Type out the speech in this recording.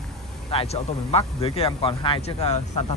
Tại chợ ô tô miền Bắc. Dưới kia em còn hai chiếc Santa.